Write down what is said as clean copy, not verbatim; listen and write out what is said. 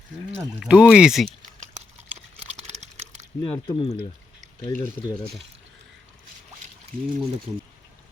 Too easy. ഇനി അടുത്ത മുങ്ങല് കയ്യിലെടുത്തിട്ട് വരാം കേട്ടോ. മീനും കൊണ്ടൊക്കെ.